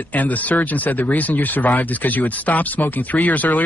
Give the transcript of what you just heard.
And the surgeon said the reason you survived is because you had stopped smoking 3 years earlier.